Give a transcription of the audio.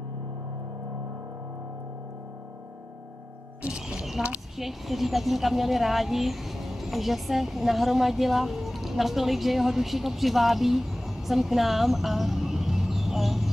Vás všech, kteří tatínka měli rádi, že se nahromadila natolik, že jeho duši to přivábí sem k nám a.